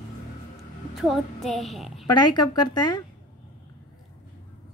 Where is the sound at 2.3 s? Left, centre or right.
Centre.